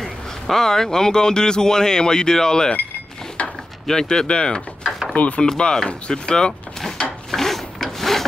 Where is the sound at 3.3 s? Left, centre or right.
Centre.